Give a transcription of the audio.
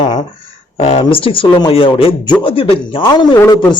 Mystic செல்வம் ஐயாவுடைய ஜோதிட ஞானம் எவ்வளோ பெருசு.